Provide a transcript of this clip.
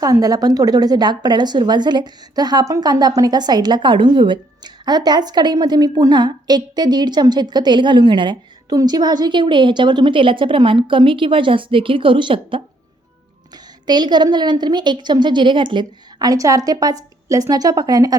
कांद्याला पण थोडे थोडेसे डाग पडायला सुरुवात झाले, तर हा पण कांदा आपण एका साईडला काढून घेऊयात. आता त्याच कढईमध्ये मी पुन्हा 1 ते 1.5 चमचा इतकं तेल घालून घेणार आहे. तुमची भाजी केवढी आहे ह्याच्यावर तुम्ही तेलाचं प्रमाण कमी किंवा जास्त देखील करू शकता. तेल गरम झाल्यानंतर मी 1 चमचा जिरे घातलेत आणि 4 ते 5 लसणाच्या पाकळ्या आणि